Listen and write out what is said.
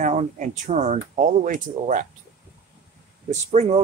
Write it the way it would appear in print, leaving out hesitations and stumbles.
Down and turn all the way to the left. The spring-loaded.